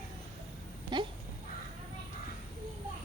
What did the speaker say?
ഏ?